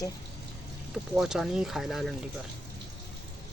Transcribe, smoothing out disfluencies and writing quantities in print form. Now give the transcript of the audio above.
তো পচানি খায় লালন ডিকার।